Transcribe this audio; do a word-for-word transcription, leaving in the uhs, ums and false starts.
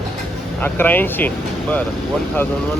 अकरा ऐंशी. बरं, one thousand one.